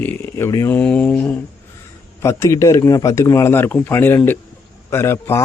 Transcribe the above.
எப்படியும் 10 கிட்டே இருக்குங்க. 10க்கு மேலே தான் இருக்கும். 12 வேறு.